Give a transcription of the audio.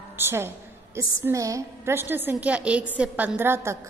6। इसमें प्रश्न संख्या 1 से 15 तक।